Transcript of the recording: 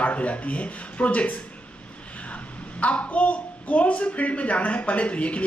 हो जाती है प्रोजेक्ट्स। आपको कौन से फील्ड में जाना है पहले तो ये क्लियर।